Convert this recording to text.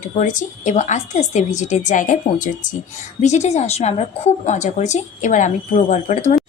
পড়েছি এবং আস্তে আস্তে ভিজিটের জায়গায় পৌঁছচ্ছি। ভিজিটে যাওয়ার সময় আমরা খুব মজা করেছি। এবার আমি পুরো গল্পটা তোমার।